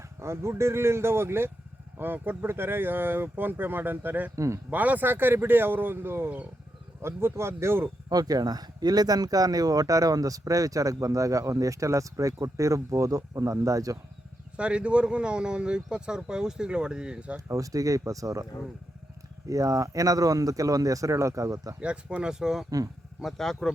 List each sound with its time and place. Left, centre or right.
0.2 s speech: right
4.4 s speech: right
4.7 s speech: right
8.1 s speech: right
14.5 s speech: centre
17.5 s speech: right
19.5 s speech: right
21.8 s speech: centre
23.2 s speech: centre